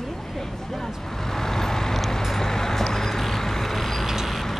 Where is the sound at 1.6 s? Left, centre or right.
Centre.